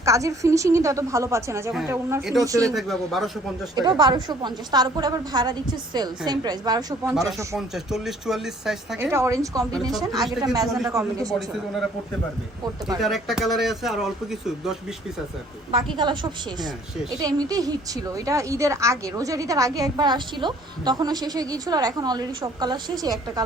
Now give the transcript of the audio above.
কাজের ফিনিশিং কিন্তু এত ভালো পাচ্ছে না, যেমন এটা ওনার ফিনিশিং। এটাও সেলে থাকবে আপু 1250 টাকা। এটাও 1250, তার উপরে আবার ভাড়া দিচ্ছে sell, same price 1250। 1250, 40-44 size থাকে। এটা অরেঞ্জ কম্বিনেশন, আগেটা ম্যাজেন্টা কম্বিনেশন ছিল। বডি সাইজ ওনারা পড়তে পারবে। পড়তে পারবে। এটার একটা কালারে আছে আর অল্প কিছু 10-20 পিস আছে আর কি। বাকি কালার সব শেষ। হ্যাঁ, শেষ। এটা এমনিতেই হিট ছিল, এটা ঈদের আগে, রোজার ঈদের আগে একবার আসছিল, তখনও শেষ হয়ে গিয়েছিল, আর এখন অলরেডি সব কালার শেষ, এই একটা কালার।